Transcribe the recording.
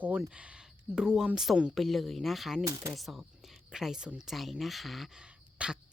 คน รวมส่งไปเลยนะคะ1กระสอบใครสนใจนะคะ ทัก